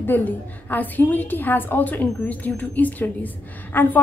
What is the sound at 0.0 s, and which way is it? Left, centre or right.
A woman's voice, left.